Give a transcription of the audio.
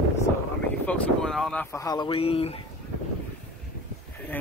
So, I mean, folks are going all out for Halloween.